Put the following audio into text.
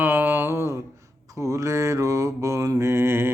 ফুলের বনে।